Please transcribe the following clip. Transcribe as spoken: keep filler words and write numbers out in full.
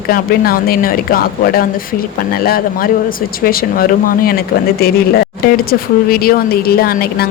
அப்படின்னு நான் வந்து இன்ன வரைக்கும் ஆக்வர்டாக வந்து ஃபீல் பண்ணலை. அது மாதிரி ஒரு சுச்சுவேஷன் வருமானு எனக்கு வந்து தெரியல. மொட்டை அடித்த ஃபுல் வீடியோ வந்து இல்லை அன்னைக்கு நாங்கள்.